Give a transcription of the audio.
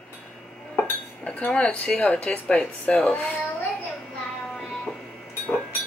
I kind of want to see how it tastes by itself.